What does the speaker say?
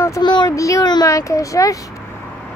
Altı mor biliyorum arkadaşlar.